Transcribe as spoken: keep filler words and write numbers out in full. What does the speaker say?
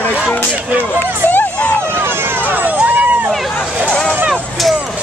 Nice seeing you too.